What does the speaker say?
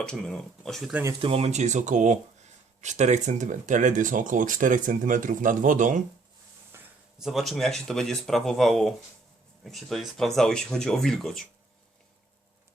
Zobaczymy. No, oświetlenie w tym momencie jest około 4 cm, te LEDy są około 4 cm nad wodą. Zobaczymy, jak się to będzie sprawowało, jak się to będzie sprawdzało, jeśli chodzi o wilgoć.